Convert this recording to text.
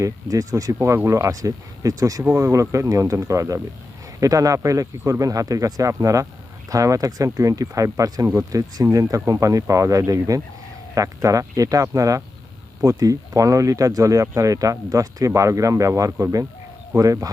যে চষি পোকাগুলো আসে এই চষি পোকাগুলোকে নিয়ন্ত্রণ করা যাবে। এটা না পেলে কী করবেন, হাতের কাছে আপনারা থায়ামেথাক্সান 25% গোত্রের সিনজেন্টা কোম্পানি পাওয়া যায়, দেখবেন একতারা। এটা আপনারা প্রতি 15 লিটার জলে আপনারা এটা 10 থেকে 12 গ্রাম ব্যবহার করবেন, করে।